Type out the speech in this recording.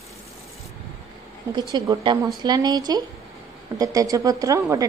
ମୁଁ କିଛି ଗୋଟା ମସଲା ନେଇଛି, ଗୋଟେ ତେଜପତ୍ର, ଗୋଟେ।